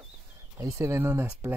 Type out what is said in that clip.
Ahí se ven unas playas.